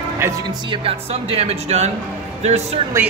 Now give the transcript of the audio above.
As you can see, I've got some damage done. There's certainly